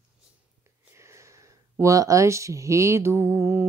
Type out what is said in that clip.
وأشهدوا.